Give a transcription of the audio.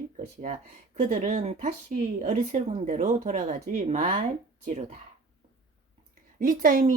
것이라. 그들은 다시 어리석은 대로 돌아가지 말지로다. 리자임이.